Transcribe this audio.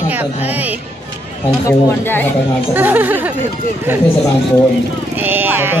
แถบเอ้ย พันโทนะครับประธานสภา เทศบาลโทน เอ๊ะ